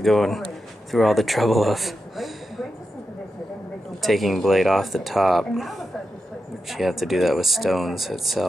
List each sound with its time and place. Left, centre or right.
0.0 s speech: centre
4.0 s speech: centre